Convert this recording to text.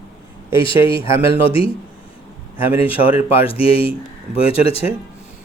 এই সেই হ্যামেল নদী, হ্যামেলিন শহরের পাশ দিয়েই বয়ে চলেছে।